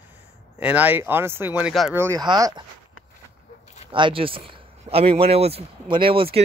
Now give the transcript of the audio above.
And I honestly, when it got really hot, I mean, when it was getting